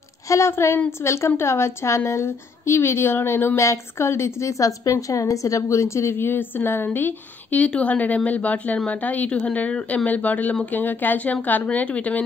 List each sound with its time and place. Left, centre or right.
0.3 s a woman's voice: left
6.1 s a woman's voice: left
7.6 s speech: left